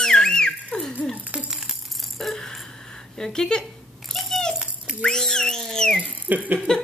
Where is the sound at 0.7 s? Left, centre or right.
Left.